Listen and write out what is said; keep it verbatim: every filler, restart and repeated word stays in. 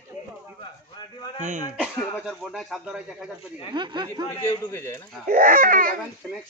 হুম। এবছর বন্যায় সাপ ধরা হয়েছে এক হাজার পেরিয়ে গেছে। ফ্রিজেও ঢুকে যায় না? হ্যাঁ, যাবেন স্নেক।